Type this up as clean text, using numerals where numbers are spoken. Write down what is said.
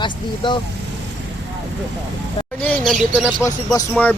Dito. Morning, nandito na po si Boss Marvin.